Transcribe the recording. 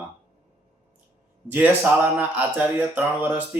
જે શાળાના આચાર્ય 3 વર્ષથી